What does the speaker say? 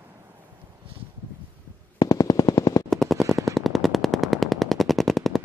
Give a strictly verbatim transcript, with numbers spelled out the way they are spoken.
(no speech)